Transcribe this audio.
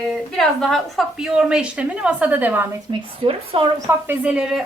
Biraz daha ufak bir yoğurma işlemini masada devam etmek istiyorum. Sonra ufak bezeleri